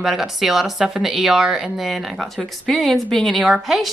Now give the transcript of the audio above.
But I got to see a lot of stuff in the ER, and then I got to experience being an ER patient.